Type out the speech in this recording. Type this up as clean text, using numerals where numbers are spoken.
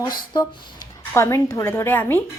সমস্ত কমেন্ট ধরে ধরে আমি।